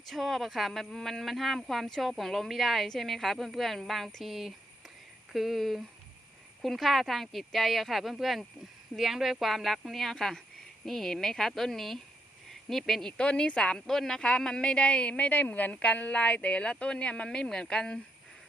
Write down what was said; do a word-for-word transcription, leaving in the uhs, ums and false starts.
ชอบอะค่ะมันมันมันห้ามความชอบของเราไม่ได้ใช่ไหมคะเพื่อนๆบางที คือ คุณค่าทางจิตใจอะค่ะ เพื่อนๆเลี้ยงด้วยความรักเนี่ยค่ะ นี่เห็นไหมคะต้นนี้ นี่เป็นอีกต้นนี่สามต้นนะคะ มันไม่ได้ไม่ได้เหมือนกันลายแต่ละต้นเนี่ยมันไม่เหมือนกัน